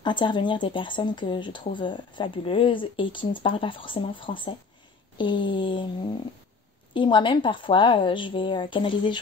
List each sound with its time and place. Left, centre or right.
0.0 s speech: centre
6.9 s speech: centre